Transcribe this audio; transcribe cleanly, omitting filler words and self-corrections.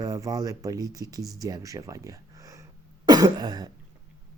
Вали політики сдерживания.